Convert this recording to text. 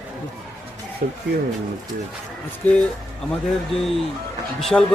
আজকে আমাদের যে বিশাল।